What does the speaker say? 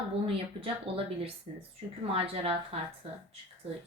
Bunu yapacak olabilirsiniz. Çünkü macera kartı çıktığı